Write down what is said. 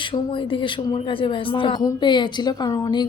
Sumo এদিকে সুমোর কাছে ব্যস্ত, আমার ঘুম পেয়ে যাচ্ছিলো কারণ অনেক।